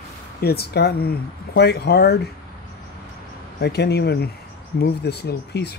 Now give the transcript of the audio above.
It's gotten quite hard. I can't even move this little piece.